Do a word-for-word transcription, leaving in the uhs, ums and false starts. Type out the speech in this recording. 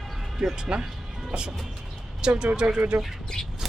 Cute না? আসো, যাও যাও যাও যাও যাও।